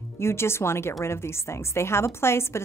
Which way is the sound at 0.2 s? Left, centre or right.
Left.